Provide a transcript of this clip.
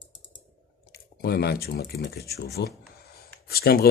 المهم هانتوما كما كتشوفوا فاش كنبغيو.